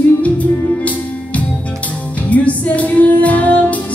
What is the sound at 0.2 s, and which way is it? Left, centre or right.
Music, left.